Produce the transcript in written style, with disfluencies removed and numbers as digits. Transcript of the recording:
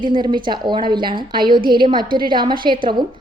നിർമ്മിച്ച ഓണവില്ലാണ്. അയോധ്യയിലെ മറ്റൊരു രാമക്ഷേത്രവും.